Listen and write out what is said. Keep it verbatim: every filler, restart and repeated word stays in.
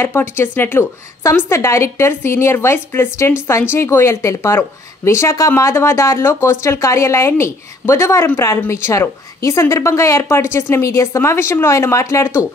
ఏర్పాటు చేసినట్లు సంస్థ director senior vice president Sanjay Goyal తెలిపారు. విశాఖ మాధవధారలో కోస్టల్ కార్యాలయాన్ని బుధవారం ప్రారంభించారు. ఈ సందర్భంగా ఏర్పాటు చేసిన మీడియా సమావేశంలో ఆయన మాట్లాడుతూ.